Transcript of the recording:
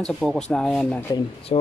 So focus na ayan natin. So